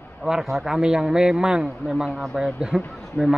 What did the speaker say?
Warga kami yang memang apa itu memang.